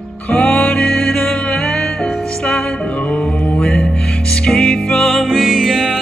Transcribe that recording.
Caught in a landslide, no escape from reality.